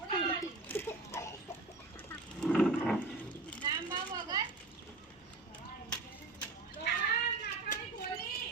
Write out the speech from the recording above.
નામ બામ વગર.